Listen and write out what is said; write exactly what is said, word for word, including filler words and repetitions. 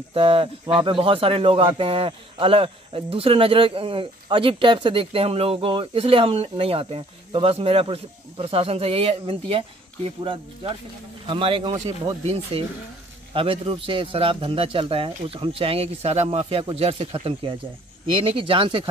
है वहाँ पे बहुत सारे लोग आते हैं, अलग दूसरे नज़र अजीब टाइप से देखते हैं हम लोगों को, इसलिए हम नहीं आते हैं। तो बस मेरा प्रशासन से यही विनती है कि ये पूरा जड़ से। हमारे गांव से बहुत दिन से अवैध रूप से शराब धंधा चल रहा है। उस हम चाहेंगे कि सारा माफिया को जड़ से ख़त्म किया जाए, ये नहीं कि जान से।